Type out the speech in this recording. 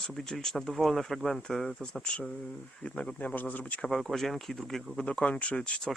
Sobie dzielić na dowolne fragmenty, to znaczy jednego dnia można zrobić kawałek łazienki, drugiego go dokończyć, coś.